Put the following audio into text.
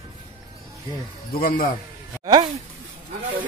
দোকানদার। হ্যাঁ।